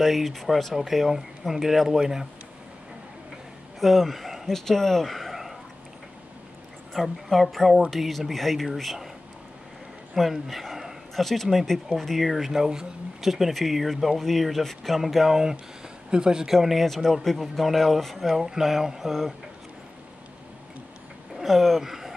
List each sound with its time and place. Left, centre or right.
0.0 s speech: centre
3.8 s speech: centre
6.9 s speech: centre
10.1 s speech: centre
16.5 s speech: centre
21.4 s speech: centre